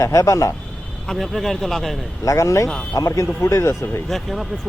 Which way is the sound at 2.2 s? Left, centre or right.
Left.